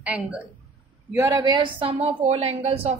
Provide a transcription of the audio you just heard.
angle. You are aware sum of all angles of